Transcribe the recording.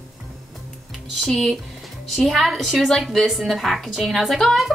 She was like this in the packaging, and I was like, oh, I could